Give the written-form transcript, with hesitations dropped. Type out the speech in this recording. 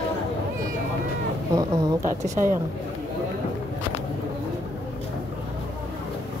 Tak disayang.